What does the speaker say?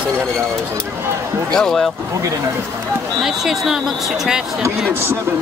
$1,600. Oh well. We'll get in there this time. Make sure it's not amongst your trash down there.